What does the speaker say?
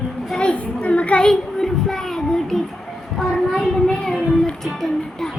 Guys, നമുക്ക് ഒരു flag കിട്ടിയിട്ട് ഒരെണ്ണം അതിന്റെ മേലെ വെച്ചിട്ടുണ്ട് കേട്ടോ.